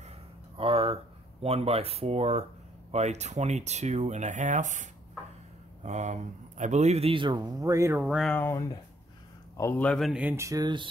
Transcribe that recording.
Are 1x4 by 22 and a half. I believe these are right around 11 inches.